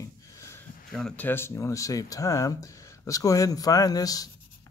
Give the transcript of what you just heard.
If you're on a test and you want to save time, let's go ahead and find this.